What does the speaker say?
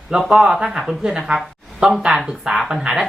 แล้วก็ถ้าหากเพื่อนๆนะครับ ต้องการปรึกษาปัญหาด้าน